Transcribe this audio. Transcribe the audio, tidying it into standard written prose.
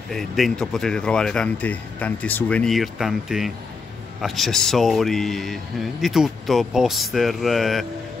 E dentro potete trovare tanti, tanti souvenir, tanti accessori, di tutto, poster.